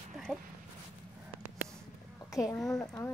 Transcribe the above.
Go ahead. Okay, I'm gonna.